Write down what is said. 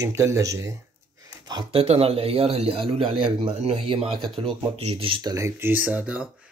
مثلجة، فحطيت أنا العيار اللي قالوا لي عليها، بما انه هي مع كتالوج ما بتيجي digital، هي بتيجي سادة.